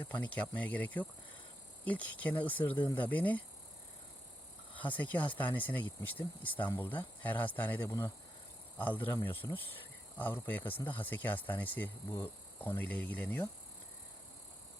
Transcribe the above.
Panik yapmaya gerek yok. İlk kene ısırdığında beni Haseki Hastanesi'ne gitmiştim İstanbul'da. Her hastanede bunu aldıramıyorsunuz. Avrupa yakasında Haseki Hastanesi bu konuyla ilgileniyor.